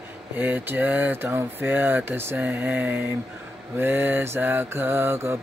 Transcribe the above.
It just don't feel the same. Wish I could go.